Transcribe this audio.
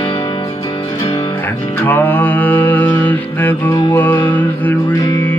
And cause never was the reason.